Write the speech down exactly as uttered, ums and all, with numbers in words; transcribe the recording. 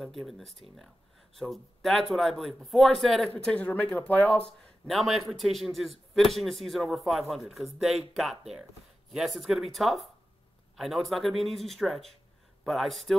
I've given this team now. So that's what I believe. Before I said expectations were making the playoffs. Now my expectations is finishing the season over five hundred because they got there. Yes, it's gonna be tough. I know it's not gonna be an easy stretch, but I still